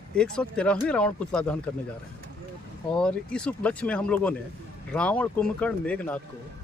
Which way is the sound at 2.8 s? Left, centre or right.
Centre.